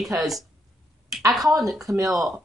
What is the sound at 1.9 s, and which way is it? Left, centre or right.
Speech, right.